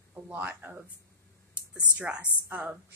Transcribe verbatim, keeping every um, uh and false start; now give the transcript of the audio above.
A lot of the stress of